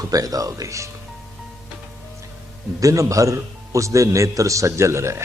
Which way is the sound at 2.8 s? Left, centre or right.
Right.